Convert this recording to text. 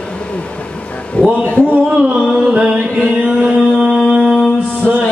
وكل إنسان.